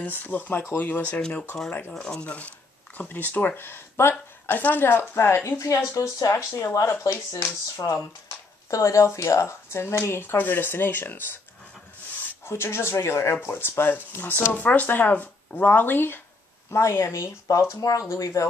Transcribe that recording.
Look, my cool USAir note card I got on the company store. But I found out that UPS goes to actually a lot of places from Philadelphia. It's in many cargo destinations, which are just regular airports. But so first I have Raleigh, Miami, Baltimore, Louisville,